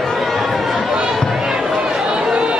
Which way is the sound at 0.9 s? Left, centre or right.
Centre.